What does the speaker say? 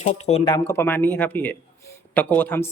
ชอบโทนดำก็ประมาณนี้ครับพี่ ตะโกทำ